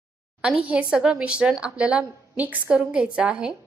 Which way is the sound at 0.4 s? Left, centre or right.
Centre.